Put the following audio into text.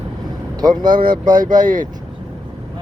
Torunlarına bay bay et.